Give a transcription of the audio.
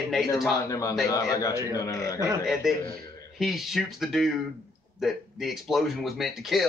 Never mind. I got you. No, I got you. And then he shoots the dude that the explosion was meant to kill.